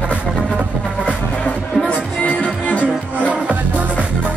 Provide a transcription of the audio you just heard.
Must be the reason.